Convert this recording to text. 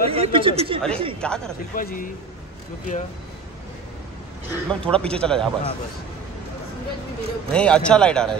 पीछे पीछे। अरे क्या कर रहे? शिल्पा जी, रुकिए। मैम थोड़ा पीछे चला जा बस। हाँ, बस। नहीं, अच्छा लाइट आ रहा है।